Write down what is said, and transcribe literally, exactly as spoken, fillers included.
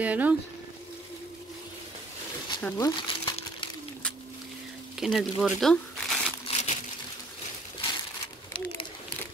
ديالو ها هو. كاين هاد البوردو.